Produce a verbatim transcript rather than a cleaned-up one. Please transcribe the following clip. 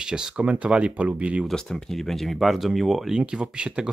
Skomentowali, polubili, udostępnili, będzie mi bardzo miło. Linki w opisie tego.